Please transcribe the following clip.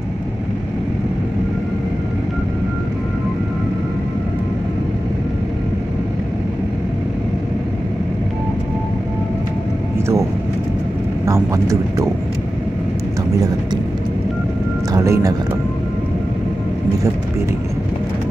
இதோ நாம் வந்துவிட்டோம். தமிழகத்தின் தலைநகரம், மிகப்பெரிய.